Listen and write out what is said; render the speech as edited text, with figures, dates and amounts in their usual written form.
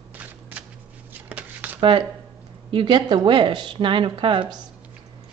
But you get the wish, Nine of Cups.